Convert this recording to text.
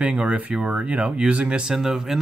Or if you were, you know, using this in the